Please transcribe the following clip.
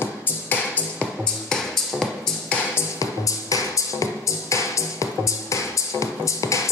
(no speech)